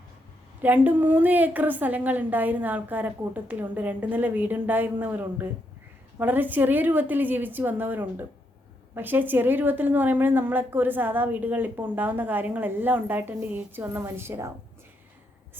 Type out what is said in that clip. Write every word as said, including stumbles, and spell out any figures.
രണ്ട് മൂന്ന് ഏക്കർ സ്ഥലങ്ങളുണ്ടായിരുന്ന ആൾക്കാരെ കൂട്ടത്തിലുണ്ട്. രണ്ട് നില വീടുണ്ടായിരുന്നവരുണ്ട്. വളരെ ചെറിയ രൂപത്തിൽ ജീവിച്ചു വന്നവരുണ്ട്. പക്ഷേ ചെറിയ രൂപത്തിലെന്ന് പറയുമ്പോഴേ നമ്മളൊക്കെ ഒരു സാധാ വീടുകളിൽ ഇപ്പോൾ ഉണ്ടാകുന്ന കാര്യങ്ങളെല്ലാം ഉണ്ടായിട്ട് തന്നെ ജീവിച്ചു വന്ന മനുഷ്യരാവും.